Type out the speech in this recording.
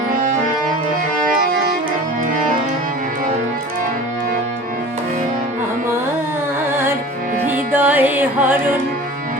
আমার হৃদয় হরণ।